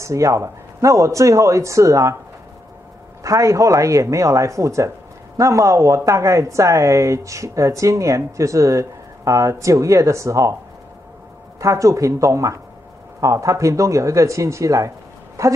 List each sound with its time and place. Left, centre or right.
0.0 s speech: right
3.3 s speech: right
11.6 s speech: right